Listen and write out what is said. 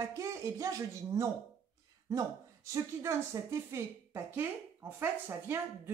Paquet, eh bien je dis non. Non. Ce qui donne cet effet paquet, en fait, ça vient de